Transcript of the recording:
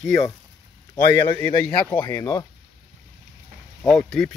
Aqui, ó. Olha ele aí já correndo, ó. Ó o trip.